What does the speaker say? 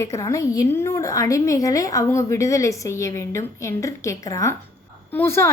கேட்குறான்னா, என்னோட அடிமைகளை அவங்க விடுதலை செய்ய வேண்டும் என்று கேட்குறான். மூசா.